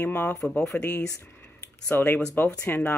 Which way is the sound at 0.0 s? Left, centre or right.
Left.